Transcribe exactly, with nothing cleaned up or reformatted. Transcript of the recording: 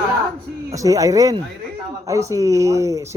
Si Irene. Ay si si.